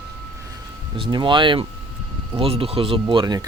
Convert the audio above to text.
Знімаємо воздухозаборник.